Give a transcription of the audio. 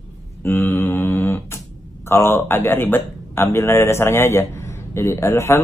Kalau agak ribet, ambil nada dasarnya aja. Jadi.